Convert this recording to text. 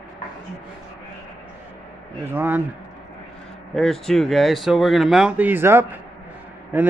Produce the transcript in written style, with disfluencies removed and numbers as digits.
There's one. There's two, guys. So we're going to mount these up and